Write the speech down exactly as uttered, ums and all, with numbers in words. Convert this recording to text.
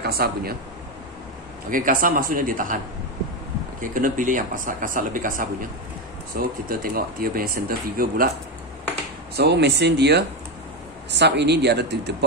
Kasar punya. Okey, kasar maksudnya dia tahan. Okey, kena pilih yang kasar, kasar lebih kasar punya. So kita tengok dia punya center figure pula. So mesin dia sub ini dia ada tiba.